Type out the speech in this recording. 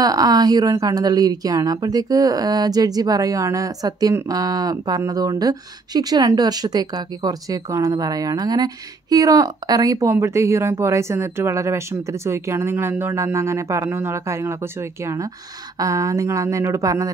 ആ ഹീറോയിൻ കണ്ണു തള്ളിയിരിക്കുകയാണ്. അപ്പോഴത്തേക്ക് ജഡ്ജി പറയുവാണ്, സത്യം പറഞ്ഞതുകൊണ്ട് ശിക്ഷ 2 വർഷത്തേക്കാക്കി കുറച്ചേക്കുവാണെന്ന് പറയുകയാണ്. അങ്ങനെ ഹീറോ ഇറങ്ങി പോകുമ്പോഴത്തേക്ക് ഹീറോയിൻ പുറകെ ചെന്നിട്ട് വളരെ വിഷമത്തിൽ ചോദിക്കുകയാണ്, നിങ്ങൾ എന്തുകൊണ്ട് അന്ന് അങ്ങനെ പറഞ്ഞു എന്നുള്ള കാര്യങ്ങളൊക്കെ ചോദിക്കുകയാണ്. നിങ്ങൾ അന്ന് എന്നോട് പറഞ്ഞത്.